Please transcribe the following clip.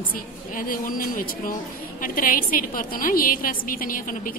C, அது ஒன்றுன்னு வச்சுக்கிறோம். அடுத்து ரைட் சைடு பார்த்தோம்னா A cross B தனியாக கண்டுபிடிக்கிறோம்.